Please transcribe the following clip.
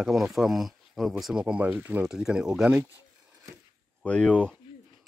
Kama unafahamu, kama nilivyosema kwamba vitu vinavyohitajika ni organic. Kwa hiyo.